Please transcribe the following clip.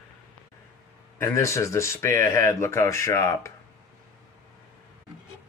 And this is the spearhead. Look how sharp.